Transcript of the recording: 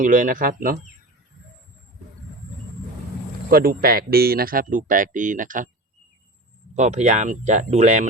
อยู่เลยนะครับเนาะ ก็ดูแปลกดีนะครับ ดูแปลกดีนะครับ ก็พยายามจะดูแลมัน